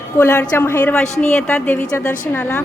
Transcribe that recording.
कोल्हारच्या माहेरवाशिनी येतात देवीच्या दर्शनाला.